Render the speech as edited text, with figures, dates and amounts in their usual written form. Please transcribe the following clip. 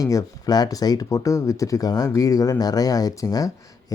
இங்கே flat site போட்டு விற்றுட்ருக்காங்க. வீடுகளை நிறையா ஆயிடுச்சுங்க.